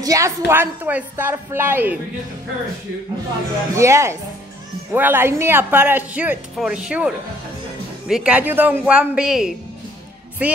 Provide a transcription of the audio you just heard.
Just want to start flying. We get the parachute. Yes. Well, I need a parachute for sure. Because you don't want me. See,